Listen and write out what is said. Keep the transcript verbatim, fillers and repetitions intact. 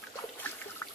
(no speech)